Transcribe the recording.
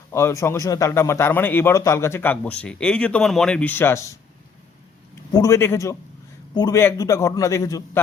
সঙ্গে সঙ্গে তালটা, তার মানে এবারও তাল গাছে কাক বসছে। এই যে তোমার মনের বিশ্বাস, পূর্বে দেখেছো, পূর্বে এক দুটা ঘটনা দেখেছো।